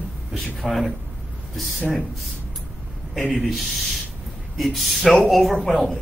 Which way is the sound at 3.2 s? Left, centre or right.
Right.